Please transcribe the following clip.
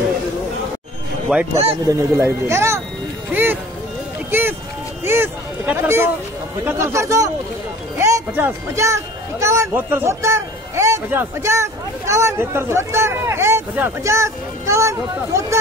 White बादामी धनिया की live. 11, 20, 21, 30, 31, 7100, 1, 50, 50, 51, 72, 1, 50, 50, 51, 73, 1, 50, 51, 74।